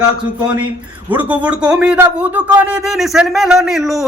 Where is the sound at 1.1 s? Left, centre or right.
Centre.